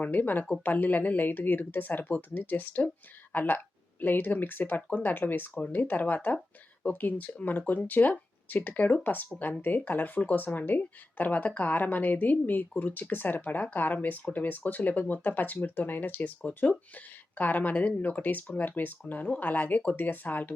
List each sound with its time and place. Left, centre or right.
0.0 s speech: left